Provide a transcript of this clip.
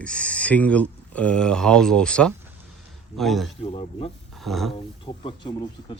Single house olsa. Aynen. Mulch diyorlar buna. Toprak çamurumsu.